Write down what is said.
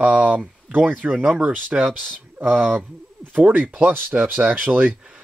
Going through a number of steps, 40 plus steps actually.